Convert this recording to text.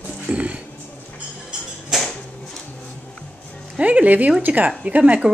Hey, Olivia, what you got? You got macaroni.